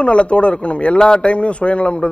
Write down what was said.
நலத்தோடு இருக்கணும். எல்லா டைம்லையும் சுயநலம்ன்றது.